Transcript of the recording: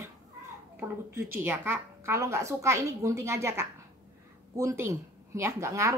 Perlu cuci ya kak. Kalau nggak suka ini gunting aja kak, gunting ya, nggak ngaruh.